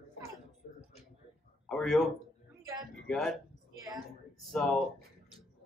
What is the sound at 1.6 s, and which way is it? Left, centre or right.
Speech, centre.